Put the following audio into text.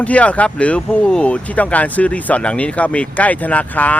เที่ยวครับหรือผู้ที่ต้องการซื้อรีสอร์ทหลังนี้ก็มีใกล้ธนาคา